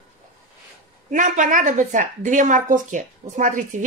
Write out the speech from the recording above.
Нам понадобится 2 морковки. Вот смотрите,